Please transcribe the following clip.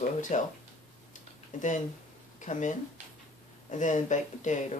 A hotel, and then come in, and then baked potato.